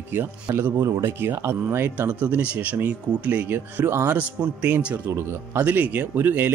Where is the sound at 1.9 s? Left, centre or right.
Right.